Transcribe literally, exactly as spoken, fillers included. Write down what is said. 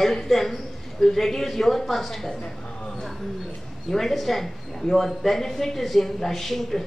Help them will reduce your past karma. You understand? Your benefit is in rushing to